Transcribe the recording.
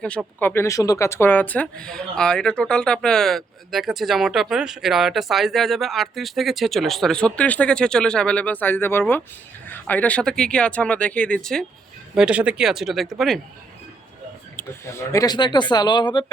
সব কপলিনের সুন্দর কাজ করা আছে। আর এটা টোটালটা আপনার দেখাচ্ছে জামাটা আপনার, এটা সাইজ দেওয়া যাবে 38 থেকে 46, সরি 36 থেকে 46 অ্যাভেলেবেল সাইজ দিতে পারবো। আর এটার সাথে কী কী আছে আমরা দেখিয়ে দিচ্ছি। বা এটার সাথে কী আছে এটা দেখতে পারি? এটার সাথে একটা সালোয়ার হবে।